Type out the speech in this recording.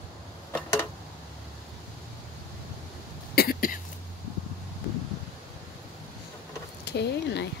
Okay, naaiv.